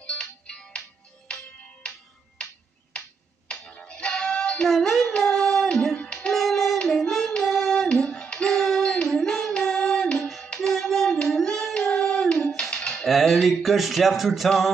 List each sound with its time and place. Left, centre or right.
0.0 s music: centre
3.4 s music: centre
4.6 s child singing: centre
10.2 s music: centre
11.1 s child singing: centre
11.3 s singing: centre
11.9 s a sound: centre
13.0 s music: centre